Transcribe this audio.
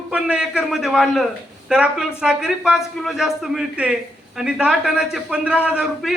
उत्पन्न एकरमध्ये वाढलं तर आपल्याला साखरही 5 किलो जास्त मिळते आणि 10 टनाचे 15,000 रुपये.